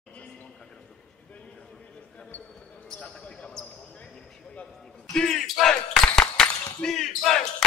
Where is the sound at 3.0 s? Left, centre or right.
Left.